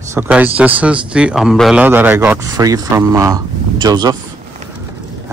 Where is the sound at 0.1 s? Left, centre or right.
Centre.